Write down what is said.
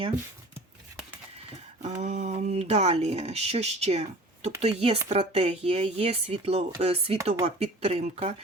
Далі, що ще? Тобто є стратегія, є світова підтримка.